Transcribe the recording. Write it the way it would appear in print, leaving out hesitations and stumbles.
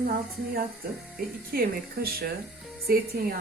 Altını yaktım ve 2 yemek kaşığı zeytinyağı.